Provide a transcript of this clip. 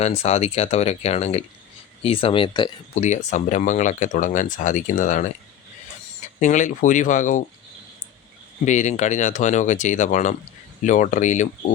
സാധിക്കാത്തവരൊക്കെ ആണെങ്കിൽ ഈ സമയത്ത് പുതിയ സംരംഭങ്ങളൊക്കെ തുടങ്ങാൻ സാധിക്കുന്നതാണ്. നിങ്ങളിൽ ഭൂരിഭാഗവും പേരും കഠിനാധ്വാനമൊക്കെ ചെയ്ത പണം ലോട്ടറിയിലും.